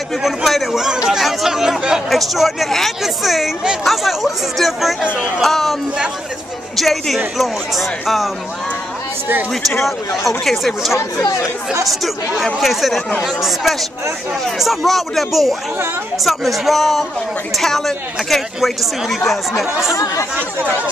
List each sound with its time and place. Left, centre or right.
0.2 s speech: centre
6.8 s speech: centre
9.8 s speech: centre
14.6 s speech: centre
19.9 s speech: left